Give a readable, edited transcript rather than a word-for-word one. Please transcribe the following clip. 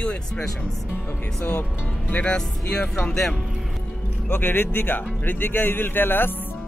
Expressions. Okay, so let us hear from them. Okay, Riddhika, you will tell us.